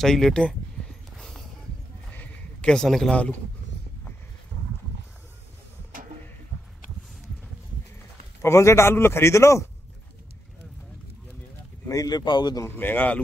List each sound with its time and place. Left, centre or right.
0.0 s speech: centre
1.1 s a sound: centre
2.0 s a sound: left
2.7 s speech: centre
8.4 s a man's voice: left
11.9 s speech: left
12.6 s speech: left